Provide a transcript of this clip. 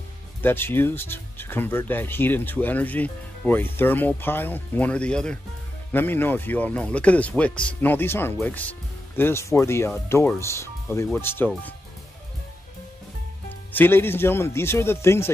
that's used to convert that heat into energy, or a thermopile, one or the other? Let me know if you all know. Look at this wicks. No, these aren't wicks. This is for the doors of a wood stove. See, ladies and gentlemen, these are the things that